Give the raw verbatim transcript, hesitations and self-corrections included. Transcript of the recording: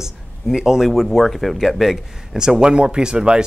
Only would work if it would get big. And so one more piece of advice.